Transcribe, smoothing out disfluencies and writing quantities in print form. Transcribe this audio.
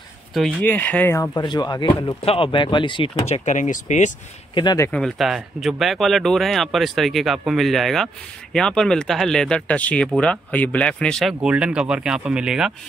तो ये है यहाँ पर जो आगे का लुक था। और बैक वाली सीट में चेक करेंगे स्पेस कितना देखने को मिलता है। जो बैक वाला डोर है यहाँ पर इस तरीके का आपको मिल जाएगा। यहाँ पर मिलता है लेदर टच ये पूरा, और ये ब्लैक फिनिश है, गोल्डन का वर्क यहाँ पर मिलेगा।